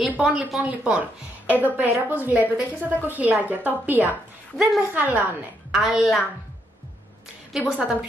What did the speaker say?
Λοιπόν, εδώ πέρα, όπως βλέπετε, έχει αυτά τα κοχυλάκια, τα οποία δεν με χαλάνε, αλλά μήπως θα ήταν